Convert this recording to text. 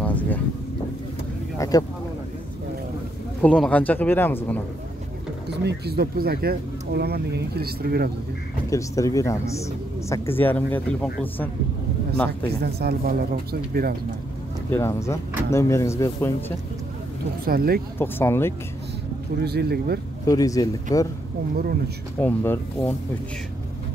Aka, pulini qancha qilib beramiz buni? 9200 debmiz aka, olaman deganga kelishtirib beramiz aka. Kelishtirib beramiz. 8,5 ga telefon qilsin, naqdiga. 8dan sal balandroq bo'lsa beramiz. Beramiz, a? Nomeringizni berib qo'yingchi. 90lik 90lik 451 451 11 13. 11 13.